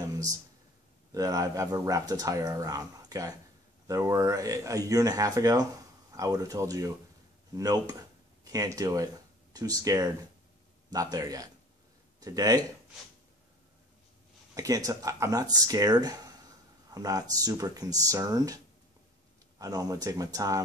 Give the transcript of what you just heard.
That I've ever wrapped a tire around, okay? There were a year and a half ago, I would have told you, nope, can't do it, too scared, not there yet. Today, I can't tell, I'm not scared. I'm not super concerned. I know I'm going to take my time.